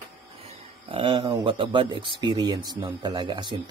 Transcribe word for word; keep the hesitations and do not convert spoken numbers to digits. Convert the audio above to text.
Uh, what a bad experience nun talaga, as in.